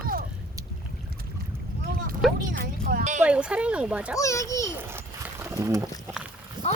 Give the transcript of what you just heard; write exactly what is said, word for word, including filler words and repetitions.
우리는 아닐 거야. 오빠 이거 살아있는 거 맞아? 어, 여기. 응.